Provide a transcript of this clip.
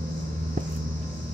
(no speech)